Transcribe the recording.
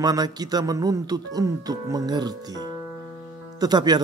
Mana kita menuntut untuk mengerti, tetapi ada